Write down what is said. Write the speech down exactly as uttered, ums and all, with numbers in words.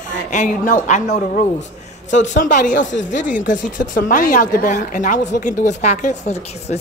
And you know, I know the rules. So somebody else is visiting because he took some money out the bank, and I was looking through his pockets for the